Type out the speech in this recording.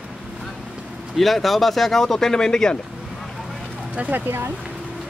ඊළඟ තව බස් එකක් ආවොත් ඔතෙන්ටම එන්න කියන්න. බස් එකක් තියෙනවනේ.